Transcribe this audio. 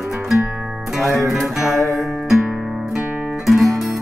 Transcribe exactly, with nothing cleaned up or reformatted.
Higher and higher.